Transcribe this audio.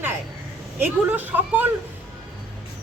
নেয়। এগুলো সকল।